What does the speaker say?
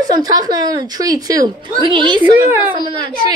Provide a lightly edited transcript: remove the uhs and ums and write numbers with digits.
Some chocolate on the tree too. We can eat some and put some on our tree.